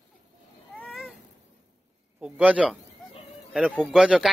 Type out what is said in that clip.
ଫୁଗଜ। ହେଲେ ଫୁଗଜ।